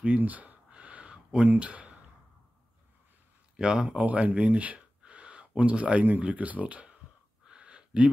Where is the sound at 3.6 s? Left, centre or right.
Right.